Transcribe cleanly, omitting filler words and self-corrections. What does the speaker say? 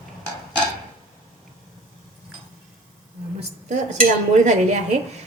मस्त अशी आंबोळी झालेली आहे.